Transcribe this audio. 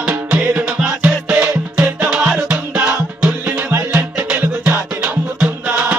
పేరును మార్చేస్తే చరిత మారుతుందా? ఉల్లిని మల్లంటే తెలుగు జాతి నమ్ముతుందా?